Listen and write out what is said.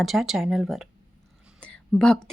माझ्या चॅनलवर. भक्ती.